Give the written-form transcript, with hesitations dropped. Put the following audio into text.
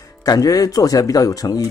感觉做起来比较有诚意。